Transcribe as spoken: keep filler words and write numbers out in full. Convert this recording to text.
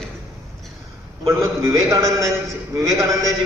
पण मग विवेकानंदांची विवेकानंदाची.